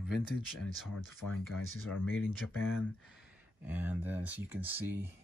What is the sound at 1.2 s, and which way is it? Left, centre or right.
Speech, left.